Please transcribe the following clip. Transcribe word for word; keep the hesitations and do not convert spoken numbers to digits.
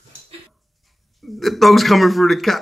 The dog's coming through the cat.